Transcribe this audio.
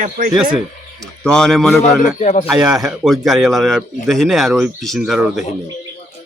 ঠিক আছে। তখন মনে করেন আয়া ওই গাড়িওয়ালার দেখি নাই আর ওই প্যাসেঞ্জারও দেখি নাই।